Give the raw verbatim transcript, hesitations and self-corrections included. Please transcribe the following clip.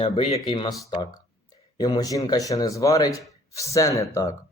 Неабиякий мастак. Йому жінка що не зварить, все не так.